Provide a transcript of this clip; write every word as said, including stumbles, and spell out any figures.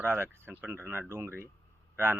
Radhakrishnan Pandharinath Dongre, राहणार.